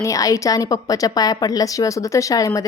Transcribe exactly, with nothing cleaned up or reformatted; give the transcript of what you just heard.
आणि आईच्या आणि पप्पाच्या पाया पडल्याशिवाय सुद्धा तो शाळेमध्ये.